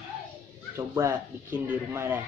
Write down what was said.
Coba bikin di rumah dah.